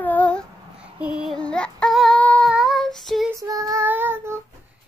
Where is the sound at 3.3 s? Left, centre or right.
Right.